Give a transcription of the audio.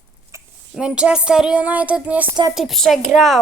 Manchester United niestety przegrał.